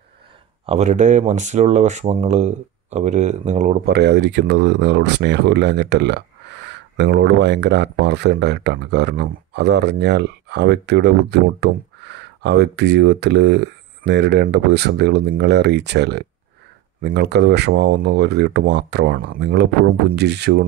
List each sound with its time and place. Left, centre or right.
0.7 s speech: right
3.9 s speech: right